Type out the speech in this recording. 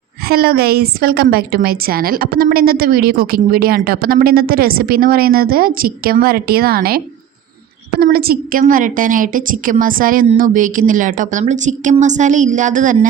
Hello guys, welcome back to my channel. അപ്പോൾ നമ്മുടെ ഇന്നത്തെ video cooking video ആണ് കേട്ടോ. അപ്പോൾ നമ്മുടെ ഇന്നത്തെ റെസിപ്പി എന്ന് പറയുന്നത് ചിക്കൻ വരട്ടിയതാണ്. അപ്പോൾ നമ്മൾ ചിക്കൻ വരട്ടാനായിട്ട് ചിക്കൻ മസാല ഒന്നും ഉപയോഗിക്കുന്നില്ല കേട്ടോ. അപ്പോൾ നമ്മൾ ചിക്കൻ മസാല ഇല്ലാതെ തന്നെ